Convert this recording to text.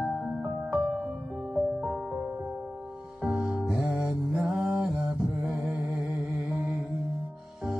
At night I pray.